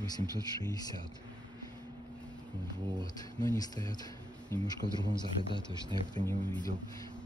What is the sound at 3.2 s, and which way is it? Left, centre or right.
Speech, centre.